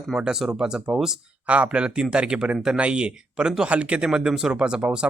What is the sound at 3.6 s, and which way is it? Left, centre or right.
Speech, right.